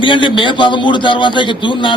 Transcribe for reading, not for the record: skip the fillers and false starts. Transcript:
ఎందుకంటే మే 13 తర్వాత ఇక జూన్